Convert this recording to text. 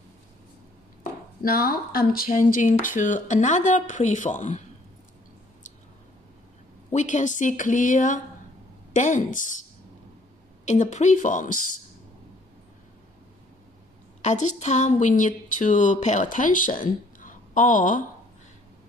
Now I'm changing to another preform. We can see clear dents in the preforms. At this time, we need to pay attention, or